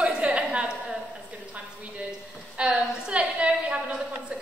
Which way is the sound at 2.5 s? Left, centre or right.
Centre.